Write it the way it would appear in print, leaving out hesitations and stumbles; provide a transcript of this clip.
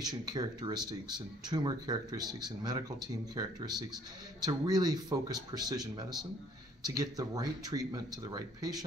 Patient characteristics and tumor characteristics and medical team characteristics to really focus precision medicine to get the right treatment to the right patient.